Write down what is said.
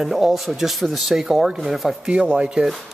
And also, just for the sake of argument, if I feel like it,